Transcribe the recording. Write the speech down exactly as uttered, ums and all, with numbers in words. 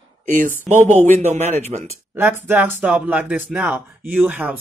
Is mobile window management. Like desktop like this now, you have.